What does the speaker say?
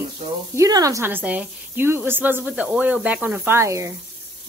You know what I'm trying to say. You were supposed to put the oil back on the fire.